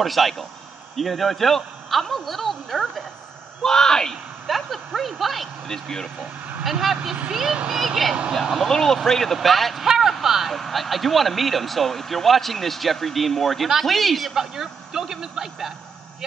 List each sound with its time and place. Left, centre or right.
0.0 s speech: centre
3.6 s speech: centre
4.5 s speech: centre
5.7 s speech: centre
6.6 s a man's voice: centre
8.6 s speech: centre
9.8 s a sound: centre
10.2 s vehicle: centre
10.5 s speech: centre
14.3 s a man's voice: centre